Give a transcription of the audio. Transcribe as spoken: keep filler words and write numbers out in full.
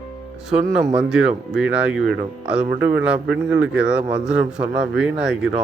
சொன்ன மந்திரம் வீணாகிவிடும். அது மட்டும் இல்லாமல் பெண்களுக்கு ஏதாவது மந்திரம் சொன்னால் வீணாகிரும்.